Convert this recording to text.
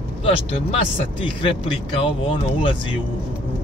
Zašto je masa tih replika, ovo ono, ulazi u